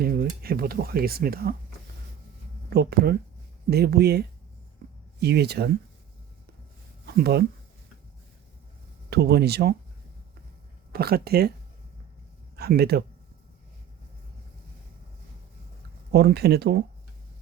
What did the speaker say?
해보도록 하겠습니다. 로프를 내부에 2회전 한 번, 두 번이죠. 바깥에 한 매듭, 오른편에도.